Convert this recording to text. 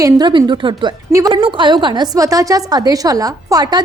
केंद्रबिंदू ठरतोय. निवडणूक आयोगानं स्वतःच्याच आदेशाला फाटा.